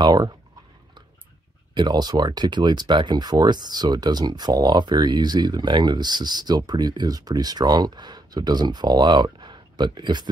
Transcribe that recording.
Power. It also articulates back and forth, so it doesn't fall off very easy. The magnet is still pretty strong, so it doesn't fall out. But if